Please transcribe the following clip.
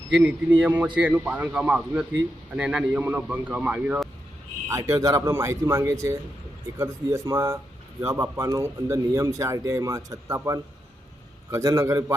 જે નીતિ નિયમો છે એનું પાલન કરવામાં આવતું નથી અને એના નિયમોનો ભંગ કરવામાં આવી રહ્યો. આરટીઆઈ દ્વારા આપણે માહિતી માંગે છે, 31 દિવસમાં જવાબ આપવાનો અંદર નિયમ છે આરટીઆઈમાં, છતાં પણ કરજણ નગરપાલિકા.